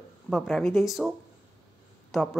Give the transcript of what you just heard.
ભભરાવી દઈશું. તો આપણો